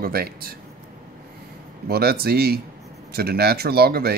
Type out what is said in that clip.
Of 8. Well, that's e to the natural log of 8.